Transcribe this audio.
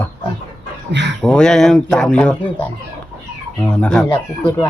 โอ้ ยายยังตามอยู่ คือกัน เออ นะครับ นี่แหละกูคิดว่